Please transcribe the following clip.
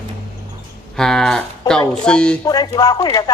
594 ผู้ใดสิว่าคุยกับ